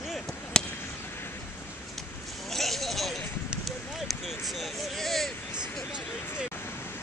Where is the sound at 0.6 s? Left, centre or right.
Centre.